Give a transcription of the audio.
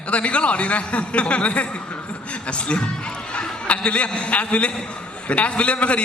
แต่นี่ก็หล่อดีนะผมเลย แอสเลียม แอสวิลเลียมแอสวิลเลียมแอสวิลเลียมไม่ค่อยดี.